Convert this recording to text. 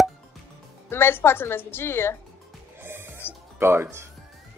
No mesmo, pode ser no mesmo dia? Pode.